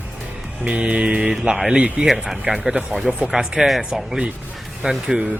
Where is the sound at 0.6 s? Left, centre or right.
Right.